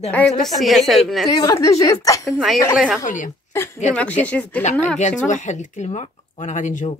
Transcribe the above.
هاي السياسة البنات. تي بغات le geste. كنت نعيط ليها. ندير معاك شي geste ديك النهار. لا، قالت واحد الكلمة وأنا غادي نجاوب.